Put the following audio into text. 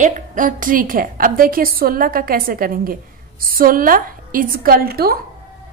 एक ट्रिक है। अब देखिए 16 का कैसे करेंगे। 16 is equal to.